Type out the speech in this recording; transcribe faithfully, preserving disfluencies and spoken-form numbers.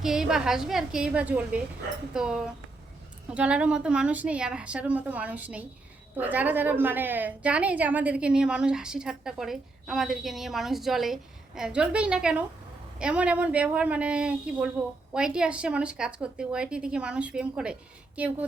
কেই বা হাসবে আর কেই বা জ্বলবে। তো জ্বলারও মতো মানুষ নেই আর হাসারও মতো মানুষ নেই। তো যারা যারা মানে জানে যে আমাদেরকে নিয়ে মানুষ হাসি ঠাট্টা করে, আমাদেরকে নিয়ে মানুষ জ্বলে, জ্বলবেই না কেন? এমন এমন ব্যবহার, মানে কি বলবো, ওয়াইটি আসছে মানুষ কাজ করতে, ওয়াইটি থেকে মানুষ প্রেম করে, কেউ কেউ।